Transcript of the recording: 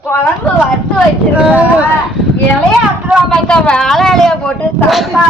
குழம்பு வறுத்து வச்சிருக்கேன். இலைய அப்புறம் வேலை இலைய போட்டு.